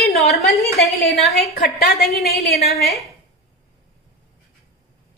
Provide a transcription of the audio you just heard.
Normal ही दही लेना है, खट्टा दही नहीं लेना है।